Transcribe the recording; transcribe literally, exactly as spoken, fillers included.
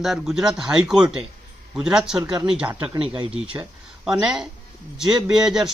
ગુજરાત હાઈકોર્ટે ગુજરાત સરકારની ઝાટકણી કાઢી છે અને જે બે હજાર.